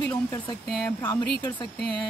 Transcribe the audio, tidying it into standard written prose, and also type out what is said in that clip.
विलोम कर सकते हैं, भ्रामरी कर सकते हैं।